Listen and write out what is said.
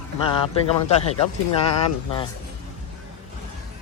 มาเป็นกำลังใจให้กับทีมงานนะ